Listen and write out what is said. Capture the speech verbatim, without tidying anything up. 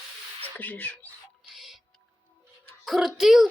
Скажи щось. Крутил.